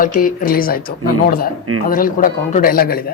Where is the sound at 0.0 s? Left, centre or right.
Centre.